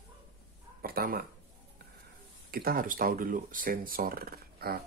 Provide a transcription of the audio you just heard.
Pertama, kita harus tahu dulu sensor.